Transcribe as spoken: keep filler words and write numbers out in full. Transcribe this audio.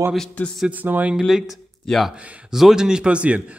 Habe ich das jetzt nochmal hingelegt? Ja, sollte nicht passieren.